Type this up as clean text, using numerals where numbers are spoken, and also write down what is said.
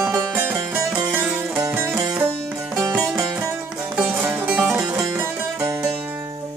(no speech)